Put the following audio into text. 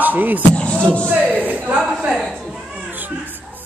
Jesus. Pastors.